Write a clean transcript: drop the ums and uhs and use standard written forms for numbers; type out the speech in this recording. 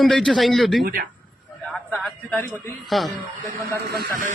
द्यायची सांगितली होती. उद्या. आजची तारीख होती. हा. उद्याची पण तारीख, पण सकाळी.